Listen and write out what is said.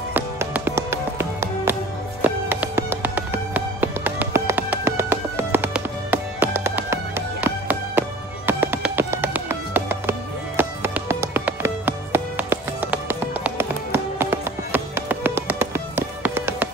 (no speech)